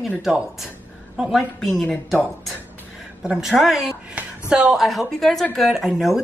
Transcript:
An adult. I don't like being an adult, but I'm trying. So I hope you guys are good. I know